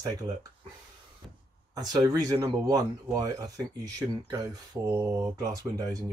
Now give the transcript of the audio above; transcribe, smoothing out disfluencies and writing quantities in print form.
Take a look. And so reason number one why I think you shouldn't go for glass windows in your